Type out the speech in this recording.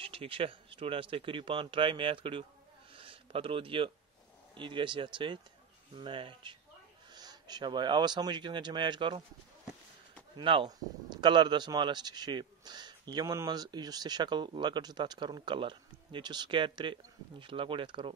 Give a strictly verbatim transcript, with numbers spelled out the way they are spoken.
ठीक छ स्टूडेंट्स, तुम करियो पान ट्राई, मैथ कड़ियो। पत रूद यह, यह गि यथ सत मैच। शाबाश, आवा समझ कित कन मैच करुन। Now colour the smallest shape. Yemen मज युस त शक्ल लकट तथ करुन कलर। ये स्क्वेर त्रे, यह लकुट, यथ करो।